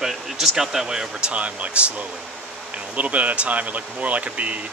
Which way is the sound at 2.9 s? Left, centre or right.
Right.